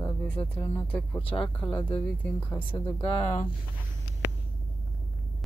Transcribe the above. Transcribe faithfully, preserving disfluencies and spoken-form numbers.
Da bi za trenutek počakala, da vidim, kaj se dogaja.